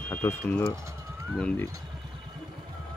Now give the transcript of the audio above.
এত সুন্দর মন্দির।